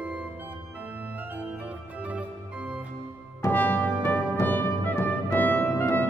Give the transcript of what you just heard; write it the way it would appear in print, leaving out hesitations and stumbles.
(no speech)